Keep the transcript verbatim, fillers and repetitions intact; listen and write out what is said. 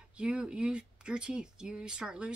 You, you, your teeth, you start losing.